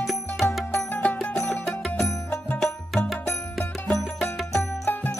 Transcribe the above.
(no speech)